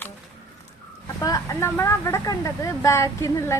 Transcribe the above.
അപ്പൊ നമ്മൾ അവിടെ കണ്ടത് ബാക്കിൽ നിന്നുള്ള.